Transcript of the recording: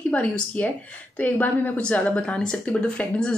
ही बार use किया है, तो एक बार में मैं कुछ ज़्यादा बता नहीं सकती, but the fragrance is